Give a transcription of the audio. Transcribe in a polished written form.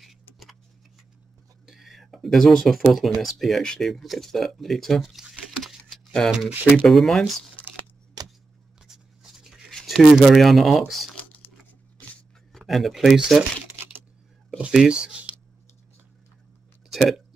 There's also a fourth one in SP actually, we'll get to that later. 3 Boba Mines, 2 Variana Arcs, and a playset of these.